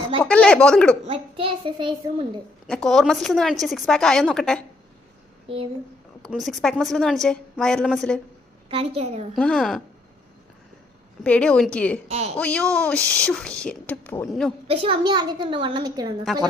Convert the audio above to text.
പൊക്കല്ലേ, ബോധം കിടും. മറ്റേ എക്സസൈസും ഉണ്ട്. കോർ മസിൽസ് ഒന്ന് കാണിച്ചേ. സിക്സ് പാക്ക് ആയോ നോക്കട്ടെ. ഏത്? Six pack muscle ഒന്ന് കാണിച്ചേ, വയറിലെ മസിൽ. കാണിക്കാനോ? ആ, പേടിയാവോ എനിക്ക്? ഏ. അയ്യോ, ശ്ശോ, എന്റെ പൊന്നു. പക്ഷെ മമ്മി പറഞ്ഞിട്ടുണ്ട് വണ്ണം വെക്കണമെന്ന്. ആ.